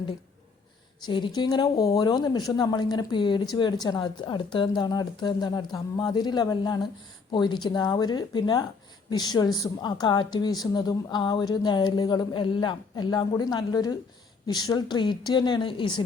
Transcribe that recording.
ശരിക്കും ഇങ്ങനെ ഓരോ നിമിഷവും നമ്മളിങ്ങനെ പേടിച്ച് പേടിച്ചാണ് അടുത്തത് എന്താണ്, അടുത്തത് എന്താണ്, അടുത്ത അമ്മാതിരി ലെവലിലാണ് പോയിരിക്കുന്നത്. ആ ഒരു പിന്നെ വിഷ്വൽസും ആ കാറ്റ് വീശുന്നതും ആ ഒരു നിഴലുകളും എല്ലാം കൂടി നല്ലൊരു വിഷ്വൽ ട്രീറ്റ് തന്നെയാണ് ഈ സിനിമ.